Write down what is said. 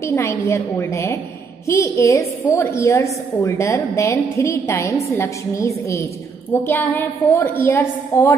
59 year old है। He is 4 years older than 3 times Lakshmi's age. वो क्या है, 4 इयर्स।